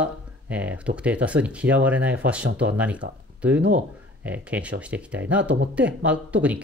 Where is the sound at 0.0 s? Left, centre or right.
Centre.